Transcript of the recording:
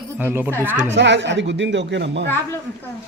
అది లోపల దూసుకెళ్ళింది. సార్, అది గుద్దింది ఓకేనమ్మా. ప్రాబ్లం.